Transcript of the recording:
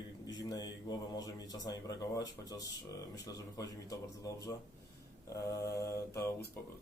Zimnej głowy może mi czasami brakować, chociaż myślę, że wychodzi mi to bardzo dobrze.